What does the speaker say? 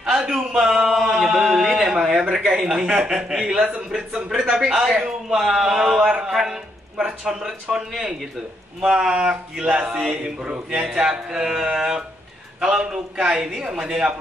Aduh, Ma. Nyebelin emang ya mereka ini. Gila, semprit-semprit tapi kayak Aduh, Ma. Mengeluarkan mercon-merconnya gitu. Mak, gila Wow, sih, improve-nya improve-nya. Cakep. Kalau Nuka ini memang dia nggak.